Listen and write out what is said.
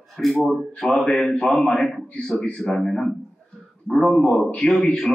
그리고 조합만의 복지 서비스라면은 물론 뭐 기업이 주는.